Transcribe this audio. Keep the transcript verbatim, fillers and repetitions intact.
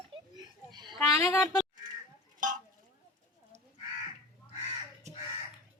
కానగడత.